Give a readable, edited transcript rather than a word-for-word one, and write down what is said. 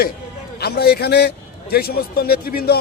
আমরা এখানে যে সমস্ত নেতৃবৃন্দ।